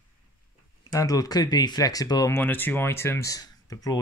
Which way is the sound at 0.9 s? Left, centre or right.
Centre.